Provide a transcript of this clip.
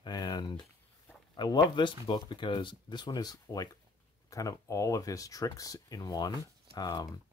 And I love this book because this one is like kind of all of his tricks in one.